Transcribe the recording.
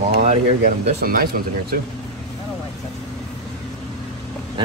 All out of here, get them. There's some nice ones in here too. I don't like touching them.